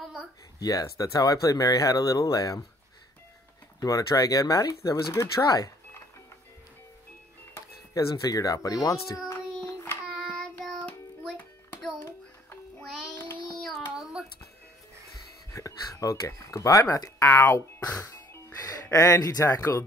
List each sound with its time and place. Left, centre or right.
0.6 s speech: left
3.8 s speech: left
7.9 s speech: left
10.1 s child singing: centre
13.1 s child singing: left
13.6 s child singing: centre
15.1 s a sound: left
17.2 s speech: left